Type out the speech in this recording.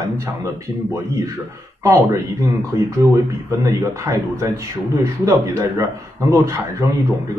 顽强的拼搏意识，抱着一定可以追回比分的一个态度，在球队输掉比赛时，能够产生一种这个。